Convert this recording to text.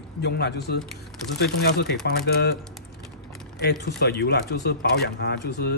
用啦，就是，可是最重要是可以放那个 Air 的油啦，就是保养它，就是。